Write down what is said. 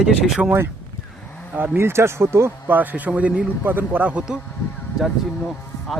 যে সেই সময় নীল চাষ হতো বা সে সময় যে নীল উৎপাদন করা হতো, যার চিহ্ন।